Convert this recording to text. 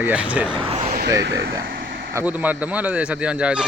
ஐயா சரி, ரைட் ரைட்டா. கூத்து மட்டுமோ அல்லது சத்தியவான் சாவித்திரி?